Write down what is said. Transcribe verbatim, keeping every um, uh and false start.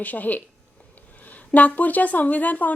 आहे. नागपूरच्या संविधान.